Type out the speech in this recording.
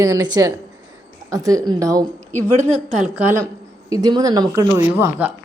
എങ്ങനെ വെച്ചാൽ അത് ഉണ്ടാവും. ഇവിടുന്ന് തൽക്കാലം ഇതിന്മേൽ നമുക്കുണ്ട് ഒഴിവാകാം.